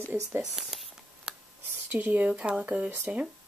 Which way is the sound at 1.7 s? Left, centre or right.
Right.